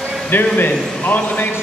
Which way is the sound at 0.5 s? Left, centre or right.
Left.